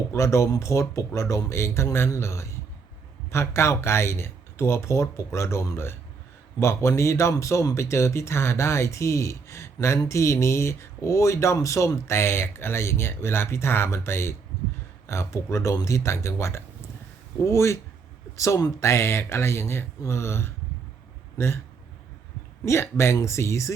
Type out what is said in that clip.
กระดมโพสต์ปลุกระดมเองทั้งนั้นเลย พรรคก้าวไกลเนี่ยตัวโพสต์ปลุกระดมเลย บอกวันนี้ด้อมส้มไปเจอพิธาได้ที่นั้นที่นี้โอ้ยด้อมส้มแตกอะไรอย่างเงี้ยเวลาพิธามันไป ปลุกระดมที่ต่างจังหวัดอ่ะ อุ้ย ส้มแตกอะไรอย่างเงี้ย นะ เนี่ยแบ่งสีเสื้อ